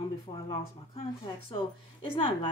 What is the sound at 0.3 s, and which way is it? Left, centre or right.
A woman's voice, centre.